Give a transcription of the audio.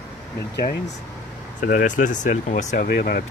1015. Cette adresse-là, c'est celle qu'on va servir dans la